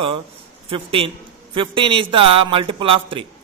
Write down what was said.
15. 15 is the multiple of 3.